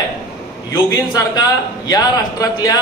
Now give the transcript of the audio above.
योगींसारखा या राष्ट्रातल्या.